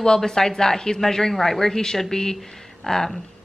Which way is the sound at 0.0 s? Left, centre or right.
Left.